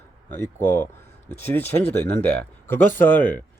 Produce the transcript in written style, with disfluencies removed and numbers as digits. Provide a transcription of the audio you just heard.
있고 CD 체인지도 있는데 그것을